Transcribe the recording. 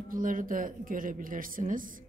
Yapıları da görebilirsiniz.